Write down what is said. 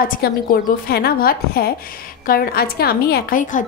আজকে আমি করব ফেনা ভাত। হ্যাঁ, কারণ আজকে আমি একাই খাচ্ছি।